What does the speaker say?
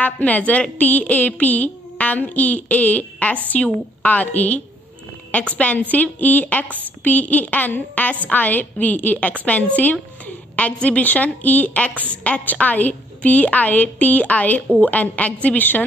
Tape measure TAPMEASURE. Expensive EXPENSIVE expensive. Exhibition EXHIBITION exhibition.